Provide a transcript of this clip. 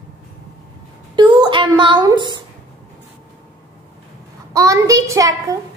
Two amounts on the check.